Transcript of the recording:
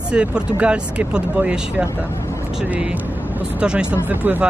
Portugalskie podboje świata, czyli po prostu to, że oni stąd wypływali.